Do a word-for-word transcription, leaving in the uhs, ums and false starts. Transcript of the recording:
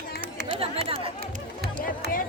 போயிட்டாங்க போயிட்டாங்க.